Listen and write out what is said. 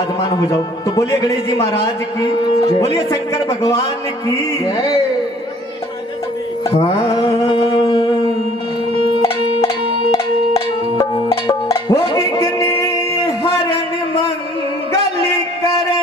विराजमान हो जाओ। तो बोलिए गणेश जी महाराज की, बोलिए शंकर भगवान की। हाँ। वो विघ्न हरण मंगल।